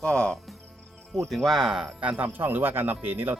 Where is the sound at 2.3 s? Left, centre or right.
Right.